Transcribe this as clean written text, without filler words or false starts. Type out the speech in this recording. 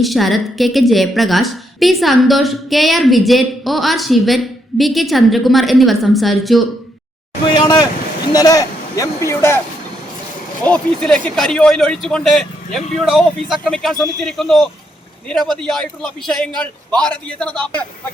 Sarath, K K Jayaprakash, P Santhosh, K R Vijayan, O R Shivan, B K Chandrakumar എന്നിവർ സംസാരിച്ചു. ാണ് ഇന്നലെ എംപിയുടെ ഓഫീസിലേക്ക് കരിയോയിൽ ഒഴിച്ചുകൊണ്ട് എംപിയുടെ ഓഫീസ് ആക്രമിക്കാൻ ശ്രമിച്ചിരിക്കുന്നു. നിരവധിയായിട്ടുള്ള വിഷയങ്ങൾ ഭാരതീയ ജനതാ.